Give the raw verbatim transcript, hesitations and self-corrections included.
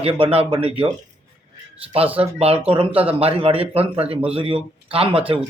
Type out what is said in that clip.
જે બનાવ બની ગયો, પાછળ બાળકો રમતા હતા. મારી વાડીએ પ્રાંત પ્રાંત મજૂરીઓ કામ માથે.